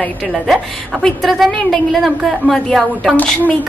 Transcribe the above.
ആയിട്ടുള്ളത്. അപ്പൊ ഇത്ര തന്നെ ഉണ്ടെങ്കിൽ നമുക്ക് മതിയാവും. ഫംഗ്ഷൻ.